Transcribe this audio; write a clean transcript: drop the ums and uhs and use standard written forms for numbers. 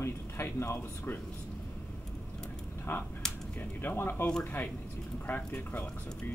We need to tighten all the screws. Starting at the top. Again, you don't want to over tighten these. You can crack the acrylic. So if you're